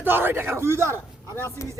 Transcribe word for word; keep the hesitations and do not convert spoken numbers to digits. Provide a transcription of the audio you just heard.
ধর ওইটা। তুই ধর, আমি আসি।